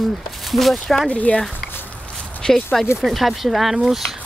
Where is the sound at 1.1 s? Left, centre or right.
Left.